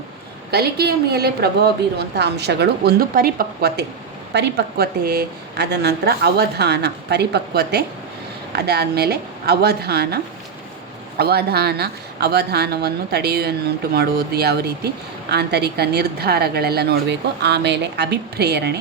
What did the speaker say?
ಕಲಿಕೆಯ ಮೇಲೆ ಪ್ರಭಾವ ಬೀರುವಂಥ ಅಂಶಗಳು ಒಂದು ಪರಿಪಕ್ವತೆ, ಆದ ನಂತರ ಅವಧಾನ, ಪರಿಪಕ್ವತೆ, ಅದಾದಮೇಲೆ ಅವಧಾನವನ್ನು ತಡೆಯನ್ನುಂಟು ಮಾಡುವುದು ಯಾವ ರೀತಿ, ಆಂತರಿಕ ನಿರ್ಧಾರಗಳೆಲ್ಲ ನೋಡಬೇಕು. ಆಮೇಲೆ ಅಭಿಪ್ರೇರಣೆ.